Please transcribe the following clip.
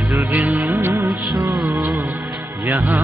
ఎదురించు.